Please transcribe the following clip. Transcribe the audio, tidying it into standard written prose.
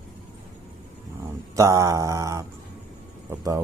Mantap. Ke bawah.